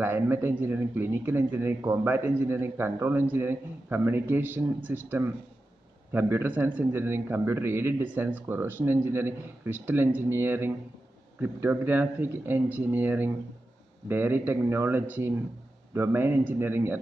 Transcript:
Climate engineering, clinical engineering, combat engineering, control engineering, communication system, computer science engineering, computer aided designs, corrosion engineering, crystal engineering, cryptographic engineering, dairy technology, domain engineering.